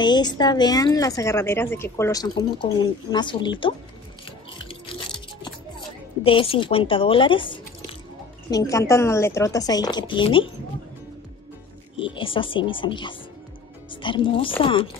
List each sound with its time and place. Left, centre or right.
0.0 s a woman's voice: centre
4.6 s chewing: centre
6.2 s a woman's voice: centre
12.0 s a woman's voice: centre